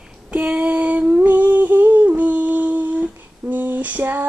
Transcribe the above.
甜蜜蜜，你笑。